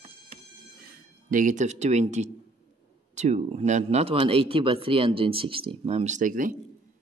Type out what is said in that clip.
Negative 22. No, not 180, but 360. My mistake there.